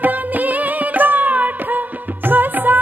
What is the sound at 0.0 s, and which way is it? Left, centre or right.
Music, right.